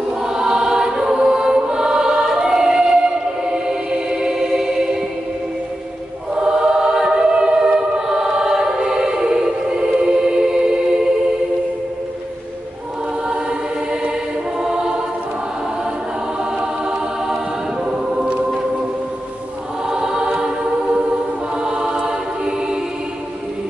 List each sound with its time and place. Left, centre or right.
0.3 s choir: centre
3.4 s music: centre
6.3 s choir: centre
14.6 s choir: centre
19.9 s choir: centre
21.6 s choir: centre